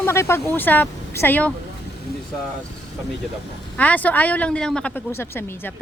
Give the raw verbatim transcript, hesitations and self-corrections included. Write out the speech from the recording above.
Makipag-usap sa'yo. Hindi sa sa media daw po. Ah, so ayaw lang nilang makapag-usap sa media.